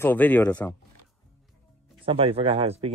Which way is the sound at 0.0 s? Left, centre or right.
Centre.